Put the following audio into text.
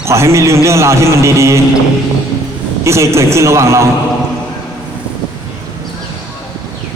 ขอให้ไม่ลืมเรื่องราวที่มันดีๆ ที่เคยเกิดขึ้นระหว่างเรา